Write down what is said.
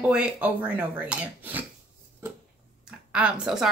Boy over and over again. I'm so sorry.